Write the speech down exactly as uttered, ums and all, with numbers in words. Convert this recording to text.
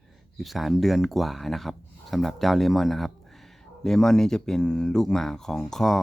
สิบสาม เดือนกว่านะครับสำหรับเจ้าเลมอนนะครับ เลมอนนี้จะเป็นลูกหมาของข้อ